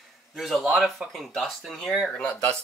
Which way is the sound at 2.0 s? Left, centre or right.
Centre.